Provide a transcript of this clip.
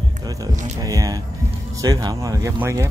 Tới thử mấy cây sứ hỏng ghép mới ghép.